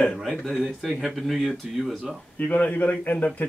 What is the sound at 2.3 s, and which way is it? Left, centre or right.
A man's voice, left.